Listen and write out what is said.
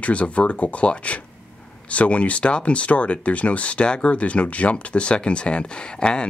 Features a vertical clutch. So when you stop and start it, there's no stagger, there's no jump to the seconds hand, and